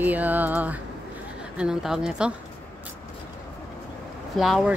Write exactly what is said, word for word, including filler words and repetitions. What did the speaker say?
Uh, anong tawag nito? Flower.